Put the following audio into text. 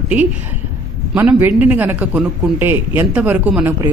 మనం వెండిని గనక కొనుక్కుంటే ఎంతవరకు మనకు